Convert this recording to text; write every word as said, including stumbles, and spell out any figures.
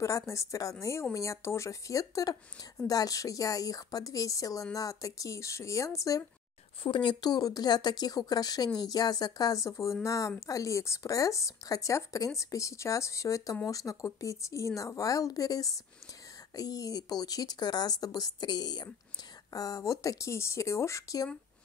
обратной стороны у меня тоже фетр. Дальше я их подвесила на такие швензы. Фурнитуру для таких украшений я заказываю на AliExpress, хотя, в принципе, сейчас все это можно купить и на Wildberries, и получить гораздо быстрее. Вот такие сережки.